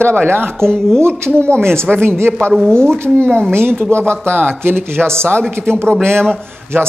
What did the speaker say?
Trabalhar com o último momento, você vai vender para o último momento do avatar, aquele que já sabe que tem um problema, já